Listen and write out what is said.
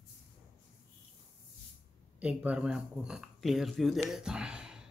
एक बार मैं आपको क्लियर व्यू दे देता हूँ।